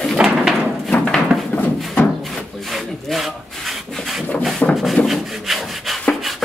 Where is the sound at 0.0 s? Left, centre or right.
Centre.